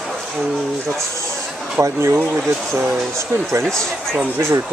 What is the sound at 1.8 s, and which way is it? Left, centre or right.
Speech, right.